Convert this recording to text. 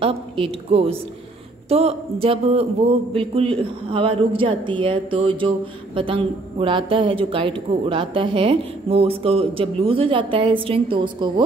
Up it goes. तो जब वो बिल्कुल हवा रुक जाती है तो जो पतंग उड़ाता है, जो काइट को उड़ाता है, वो उसको जब लूज़ हो जाता है स्ट्रिंग तो उसको वो।